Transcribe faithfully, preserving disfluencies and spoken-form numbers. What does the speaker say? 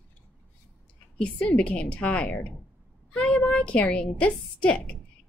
He soon became tired. "Why am I carrying this stick?